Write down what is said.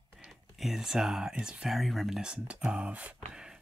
is very reminiscent of